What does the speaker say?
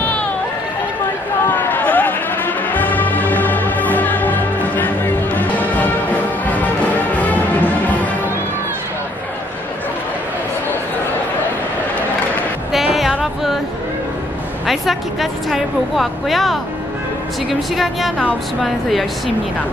네, 여러분, 아이스하키까지 잘 보고 왔고요. 지금 시간이 한 9시 반에서 10시입니다.